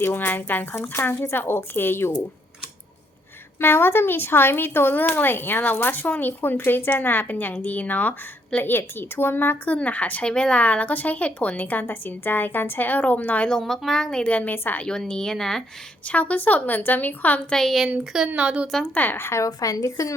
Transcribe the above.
ดีลงานกันค่อนข้างที่จะโอเคอยู่ แม้ว่าจะมี choice มีตัวเลือกอะไรอย่างเงี้ยเราว่าช่วงนี้คุณพิจารณาเป็นอย่างดีเนาะละเอียดถี่ถ้วนมากขึ้นนะคะใช้เวลาแล้วก็ใช้เหตุผลในการตัดสินใจ การใช้อารมณ์น้อยลงมากๆในเดือนเมษายนนี้นะ ชาวพฤษภเหมือนจะมีความใจเย็นขึ้นเนาะดูตั้งแต่ Hierophant ที่ขึ้น